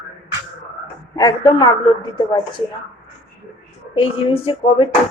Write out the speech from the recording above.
একদম আপলোড দিতে পারছি না। এই জিনিস যে কবে ঠিক।